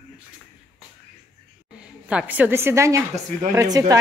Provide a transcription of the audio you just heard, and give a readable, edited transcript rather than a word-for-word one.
Так, все, до свидания. До свидания. Процветай.